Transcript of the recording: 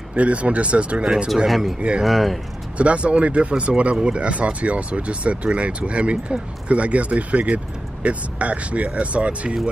Yeah, this one just says 392 Hemi. Yeah. Right. So that's the only difference or whatever with the SRT also. It just said 392 Hemi. Because I guess they figured it's actually a SRT.